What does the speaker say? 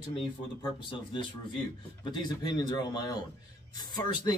To me for the purpose of this review, but these opinions are all my own. First thing.